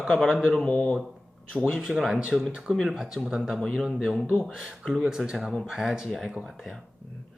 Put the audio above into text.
아까 말한 대로 뭐 주 50시간 안 채우면 특금비를 받지 못한다 뭐 이런 내용도 근로계약서를 제가 한번 봐야지 알 것 같아요.